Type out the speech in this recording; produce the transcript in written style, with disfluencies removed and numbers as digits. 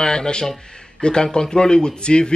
connection. You can control it with TV.